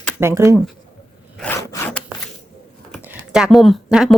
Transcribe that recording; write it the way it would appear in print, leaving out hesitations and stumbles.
แบ่งครึ่ง จากมุมนะมุม